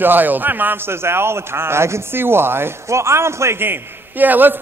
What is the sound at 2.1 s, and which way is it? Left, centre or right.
Speech, right.